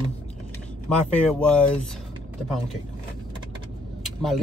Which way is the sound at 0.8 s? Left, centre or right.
Centre.